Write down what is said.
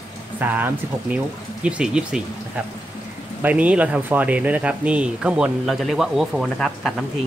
36 นิ้ว 24 24 นะครับ ใบนี้เราทำ floor drain ด้วยนะครับ นี่ข้างบนเราจะเรียกว่า overflow นะครับ ตัดน้ำทิ้ง